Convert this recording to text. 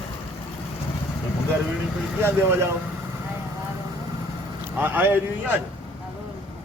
ભંગાર વીણી પછી ક્યાં દેવા જાવ? આ રહ્યું અહીંયા જ.